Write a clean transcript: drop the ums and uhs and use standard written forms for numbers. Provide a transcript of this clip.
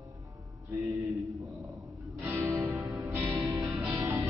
3, 4.